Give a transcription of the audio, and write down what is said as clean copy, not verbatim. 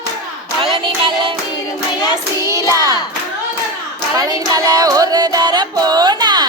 பழனி மலை இருமையா சீலா. பழனி மலை ஒரு தர போனா.